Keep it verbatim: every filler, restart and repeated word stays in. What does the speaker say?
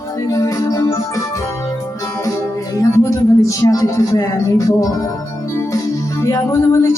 Алілуя. Алілуя. Я буду величати тебе, мій Бог. Я буду величати.